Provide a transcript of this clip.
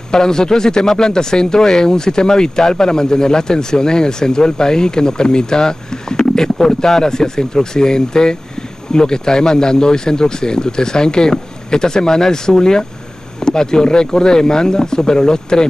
Para nosotros el sistema Planta Centro es un sistema vital para mantener las tensiones en el centro del país y que nos permita exportar hacia Centro Occidente lo que está demandando hoy Centro Occidente. Ustedes saben que esta semana el Zulia batió récord de demanda, superó los 3.